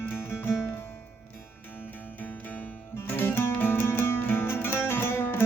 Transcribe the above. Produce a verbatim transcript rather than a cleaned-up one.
(no speech)